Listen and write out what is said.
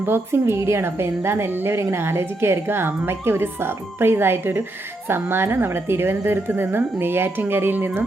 Unboxing video ആണ്. അപ്പോൾ എന്താണെന്ന് എല്ലാവരും ഇങ്ങനെ ആലോചിക്കുകയായിരിക്കും. അമ്മയ്ക്ക് ഒരു സർപ്രൈസ് ആയിട്ടൊരു സമ്മാനം നമ്മുടെ തിരുവനന്തപുരത്ത് നിന്നും നെയ്യാറ്റിൻകരയിൽ നിന്നും.